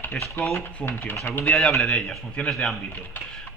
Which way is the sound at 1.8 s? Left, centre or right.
Centre.